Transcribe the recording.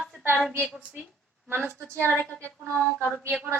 তাই আমি বিয়ে করছি। মানুষ তো চেহারা রেখে এখনো কারো বিয়ে করা।